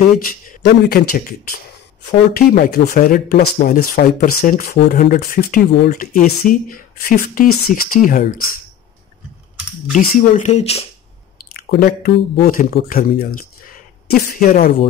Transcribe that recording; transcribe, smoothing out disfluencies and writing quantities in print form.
Then we can check it. 40 microfarad plus minus 5%, 450 volt AC, 50-60 Hertz. DC voltage, connect to both input terminals. If here are